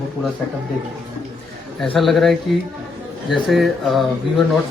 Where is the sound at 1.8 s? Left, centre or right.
Centre.